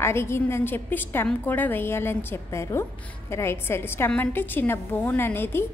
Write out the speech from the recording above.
అరిగిందని చెప్పి స్టెమ్ కూడా వేయాలని చెప్పారు. Right side stem అంటే చిన్న బోన్ అనేది.